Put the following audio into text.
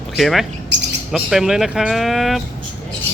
โอเคไหม นกเต็มเลยนะครับ